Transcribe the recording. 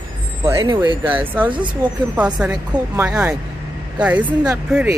But anyway, guys, I was just walking past and it caught my eye. Guys, isn't that pretty?